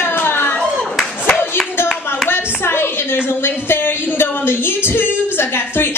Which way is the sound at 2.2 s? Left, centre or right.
Left.